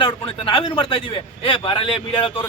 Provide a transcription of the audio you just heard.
ಹೊಡ್ಕೊಂಡು ಹೋಗ್ತಾರೆ. ನಾವೇನು ಮಾಡ್ತಾ ಇದೀವಿ? ಏ ಬರಲೇ, ಮೀಡಿಯಾ ತೋರಿಸ್.